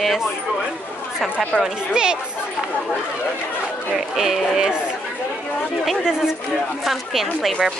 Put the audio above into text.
Some pepperoni sticks. There is, I think this is pumpkin flavor.